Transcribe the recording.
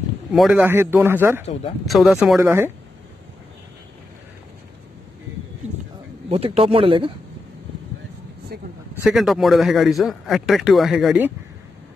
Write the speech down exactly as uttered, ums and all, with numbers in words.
Model आहे दोन हजार चौदा. चौदाचं मॉडेल आहे. बहुतेक टॉप मॉडेल आहे का? Second top model आहे गाडीचं. अट्रॅक्टिव्ह आहे गाडी.